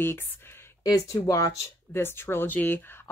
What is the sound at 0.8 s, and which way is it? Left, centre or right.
Speech, left.